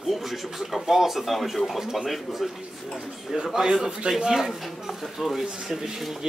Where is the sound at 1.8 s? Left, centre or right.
Centre.